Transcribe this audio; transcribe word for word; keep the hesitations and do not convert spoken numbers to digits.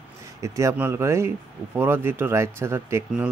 এতিয়া আপোনালোকৰ এই ওপৰত যিটো ৰাইট ছাইডত টেকন'লজি।